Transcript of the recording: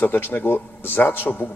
Ostatecznego, za co Bóg.